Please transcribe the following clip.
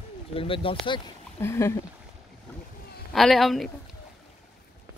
Tu veux le mettre dans le sac? เอาเลยเอานี่.